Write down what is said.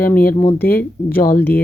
আমি এর মধ্যে জল দিয়ে।